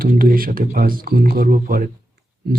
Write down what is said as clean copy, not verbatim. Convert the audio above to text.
প্রথম দুইয়ের সাথে 5 গুণ করব, পরে।